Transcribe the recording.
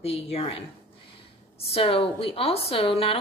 The urine. So we also not